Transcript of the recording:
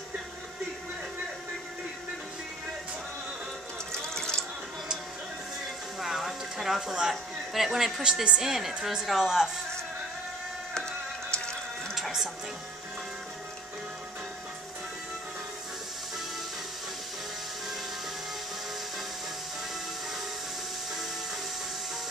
Wow, I have to cut off a lot. But when I push this in, it throws it all off. Let me try something.